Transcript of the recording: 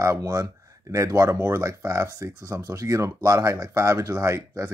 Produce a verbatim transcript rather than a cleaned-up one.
One. And Eduarda Moura like five six or something. So she getting a lot of height, like five inches of height. That's